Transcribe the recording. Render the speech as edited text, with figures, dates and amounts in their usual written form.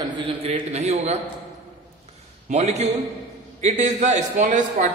Confusion create नहीं होगा। Molecule, it is the smallest.